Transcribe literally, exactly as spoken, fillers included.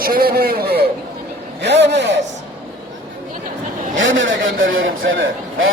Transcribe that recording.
Şöyle buyurdu. Ya Muaz, Yemen'e gönderiyorum seni.